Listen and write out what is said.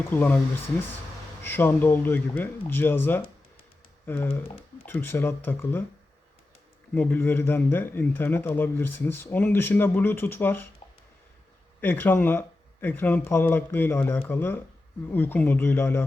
Kullanabilirsiniz. Şu anda olduğu gibi cihaza Turkcell hat takılı. Mobil veriden de internet alabilirsiniz. Onun dışında Bluetooth var. Ekranın parlaklığıyla alakalı, uyku moduyla alakalı.